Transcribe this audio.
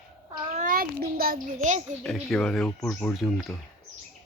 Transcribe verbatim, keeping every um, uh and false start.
একদম গাছ। একেবারে উপর পর্যন্ত।